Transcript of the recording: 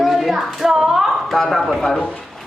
หรอ ตาตาเปิดไฟลูก